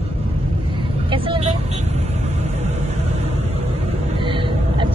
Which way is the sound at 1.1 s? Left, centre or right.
Centre.